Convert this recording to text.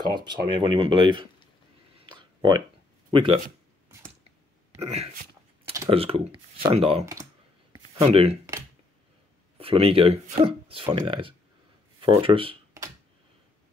Cards beside me, everyone you wouldn't believe. Right, Wiglett. That is cool. Sandile. Houndoom. Flamigo. It's funny that is. Fortress.